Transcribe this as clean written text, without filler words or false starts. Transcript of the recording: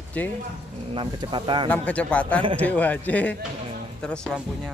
C 6 kecepatan. 6 kecepatan DOHC. Terus lampunya.